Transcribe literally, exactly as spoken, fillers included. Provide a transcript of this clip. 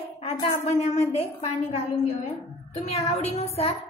आता आपण यामध्ये पाणी घालून घेऊया. तुम्ही आवडीनुसार.